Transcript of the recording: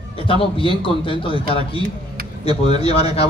Estamos bien contentos de estar aquí, de poder llevar a cabo.